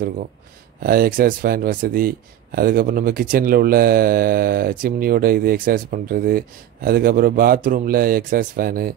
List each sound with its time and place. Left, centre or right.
0.8 s speech: right